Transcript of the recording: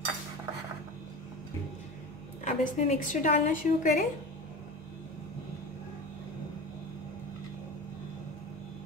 अब इसमें मिक्सचर डालना शुरू करें।